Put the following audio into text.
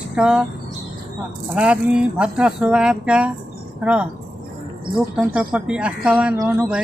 भलादमी, भद्र स्वभावका र लोकतन्त्रप्रति आस्थावान रहनुभएको।